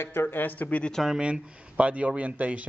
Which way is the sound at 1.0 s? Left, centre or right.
Centre.